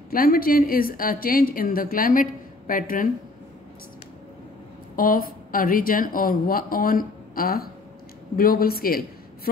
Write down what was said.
Climate change is a change in the climate pattern of a region or on a global scale.